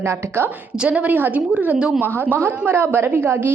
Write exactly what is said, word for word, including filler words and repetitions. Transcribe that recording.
ಕರ್ನಾಟಕ ಜನವರಿ ಹದಿಮೂರರಂದು ಮಹಾತ್ಮರ ಬರವಿಗಾಗಿ.